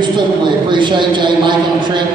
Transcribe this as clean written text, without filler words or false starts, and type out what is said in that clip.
Houston. We appreciate Jay making a trip.